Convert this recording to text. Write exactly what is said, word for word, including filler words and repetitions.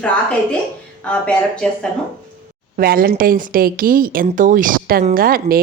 Frock అయితే pair up చేస్తాను. Valentine's డేకి ఎంతో ఇష్టంగా.